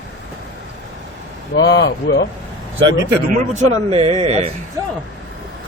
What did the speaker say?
와, 뭐야? 자, 밑에 눈물 붙여놨네. 아, 진짜?